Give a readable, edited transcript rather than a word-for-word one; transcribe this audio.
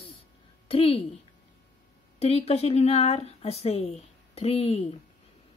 3. 3 कसे लिहिणार? असे 3.